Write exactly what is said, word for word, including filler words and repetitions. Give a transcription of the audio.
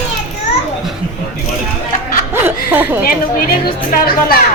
నేను వీడియో చూస్తున్నాను అనుకోలే.